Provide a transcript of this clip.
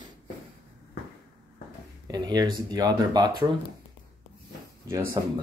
And here's the other bathroom. Just